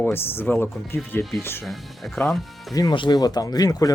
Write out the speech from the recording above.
Ось з велокомпів є більше екран. Він, можливо, там, він кольоровий.